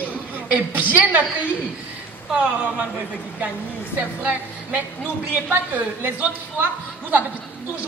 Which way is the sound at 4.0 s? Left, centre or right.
Right.